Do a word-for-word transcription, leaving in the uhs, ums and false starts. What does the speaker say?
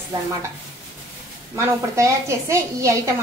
అనమాట. మనం ఇప్పుడు తయారు చేసే ఈ ఐటమ్.